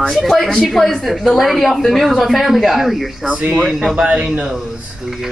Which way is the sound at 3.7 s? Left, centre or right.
Centre.